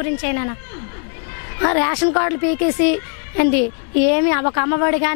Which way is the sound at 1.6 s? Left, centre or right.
Left.